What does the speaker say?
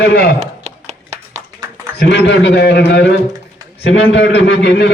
Cement రోడ్లు కావాలన్నారు. Cement రోడ్లు మీకు ఎన్ని